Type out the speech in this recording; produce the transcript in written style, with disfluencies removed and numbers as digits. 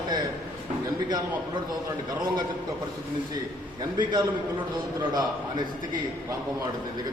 అంటే ఎన్బీకేఆర్లో మా పిల్లోడు చదువుతున్నాడు గర్వంగా చెప్పుకునే పరిస్థితి నుంచి ఎన్బీకేఆర్లో మీ పిల్లోడు చదువుతున్నాడా అనే స్థితికి రాంకుమార్.